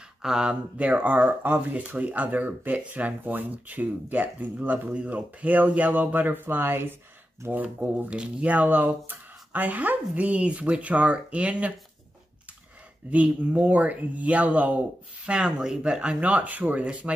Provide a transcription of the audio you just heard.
There are obviously other bits that I'm going to get. The lovely little pale yellow butterflies, more golden yellow. I have these which are in the more yellow family, but I'm not sure.